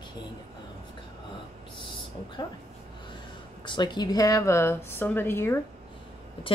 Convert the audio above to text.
King of Cups. Okay. Looks like you have somebody here.